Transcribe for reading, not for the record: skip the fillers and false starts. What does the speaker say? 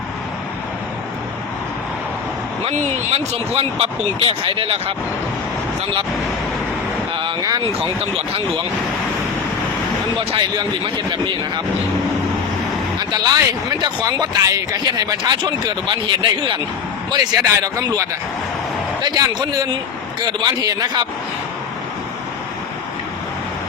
มันสมควรปรับปรุงแก้ไขได้แล้วครับ สำหรับ งานของตำรวจทางหลวง มันบ่ใช่เรื่องที่มาเฮ็ดแบบนี้นะครับ อันตรายมันจะขวางบ่ตายก็เฮ็ดให้ประชาชนเกิดอุบัติเหตุได้คือกันบ่ได้เสียดายดอกตำรวจอ่ะ แต่ย่านคนอื่นเกิดอุบัติเหตุนะครับ